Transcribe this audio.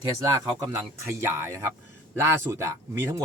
เทสลาเขากำลังขยายนะครับ ล่าสุดอ่ะมีทั้งหมด